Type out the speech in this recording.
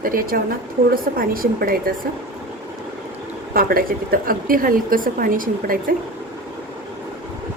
तर याच्यावर ना थोडंसं पाणी शिंपडायचं असं पापडाच्या तिथं अगदी हलकंसं पाणी शिंपडायचं.